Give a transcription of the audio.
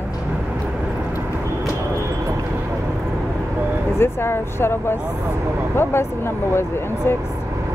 Is this our shuttle bus? What bus number was it? M6?